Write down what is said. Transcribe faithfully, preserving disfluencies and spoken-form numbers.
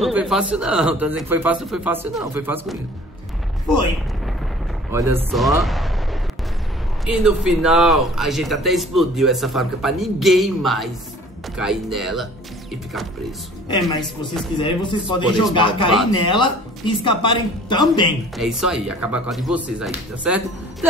Não foi fácil não. Tá dizendo que foi fácil, não foi fácil não. Foi fácil comigo. Foi. Olha só. E no final, a gente até explodiu essa fábrica pra ninguém mais cair nela e ficar preso. É, mas se vocês quiserem, vocês podem jogar, cair nela e escaparem também. É isso aí, acabar com a de vocês aí, tá certo?